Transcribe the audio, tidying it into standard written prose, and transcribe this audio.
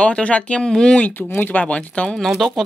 Horta eu já tinha muito, muito barbante. Então não dou conta.